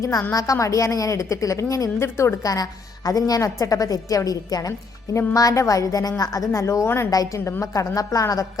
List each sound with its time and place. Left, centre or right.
0.0 s a woman's voice: left
2.5 s a woman's voice: left
7.1 s a woman's voice: left